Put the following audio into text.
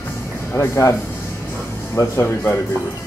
I think God lets everybody be